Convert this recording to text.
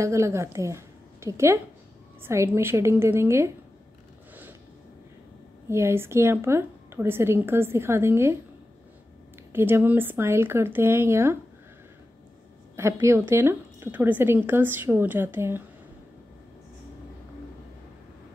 अलग अलग आते हैं, ठीक है। साइड में शेडिंग दे देंगे या इसके यहाँ पर थोड़े से रिंकल्स दिखा देंगे कि जब हम स्माइल करते हैं या हैप्पी होते हैं ना तो थोड़े से रिंकल्स शो हो जाते हैं।